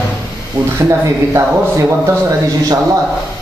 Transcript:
ودخلنا فيه فيتاغورس اللي هو الدرس اللي غادي يجي ان شاء الله.